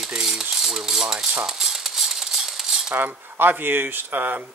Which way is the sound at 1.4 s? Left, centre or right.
Centre.